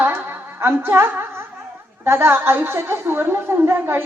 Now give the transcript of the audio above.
आमच्या दादा आयुष्याच्या सुवर्ण संध्याकाळी.